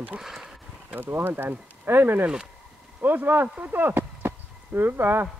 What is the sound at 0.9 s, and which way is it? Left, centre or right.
Speech, right.